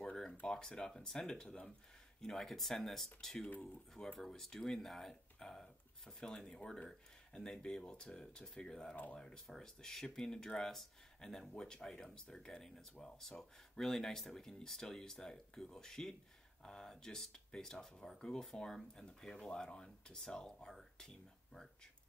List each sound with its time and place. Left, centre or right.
0.5 s speech: centre
7.8 s speech: left
18.5 s speech: left
19.2 s speech: centre